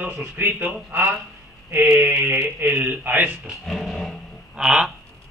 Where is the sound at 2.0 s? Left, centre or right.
Right.